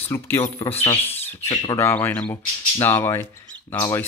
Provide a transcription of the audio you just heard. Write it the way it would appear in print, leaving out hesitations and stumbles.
Slupky od prosa se prodávají nebo dávají.